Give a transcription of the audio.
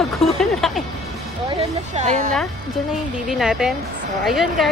Gulay. Oh, ayan na siya. Ayun na. Diyan na yung Didi natin. So, ayun guys.